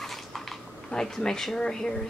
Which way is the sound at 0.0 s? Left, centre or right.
Centre.